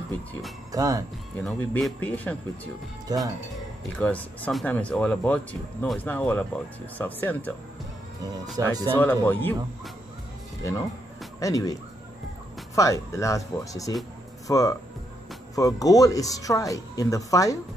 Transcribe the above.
With you. Gone. You know, we be patient with you. Gone. Because sometimes it's all about you. No, it's not all about you. Self-centered. Yeah, right? It's all about you. You know? Anyway, 5, the last verse. You see, for gold is tried in the fire.